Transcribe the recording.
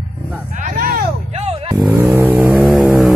Ayo. Yo.